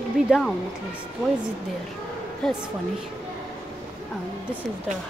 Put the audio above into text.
Be down at least. Why is it there? That's funny. This is the